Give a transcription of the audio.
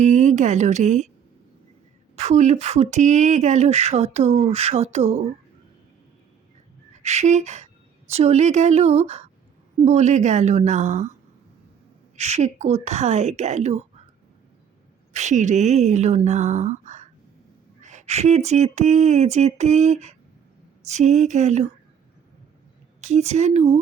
গেল রে, ফুল ফুটিয়ে গেল শত শত। সে চলে গেল বলে গেল না, সে কোথায় গেল ফিরে এলো না। সে যেতে যেতে চেয়ে গেল কি যেন।